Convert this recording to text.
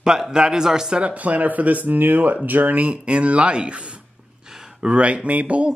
But that is our setup planner for this new journey in life. Right, Mabel?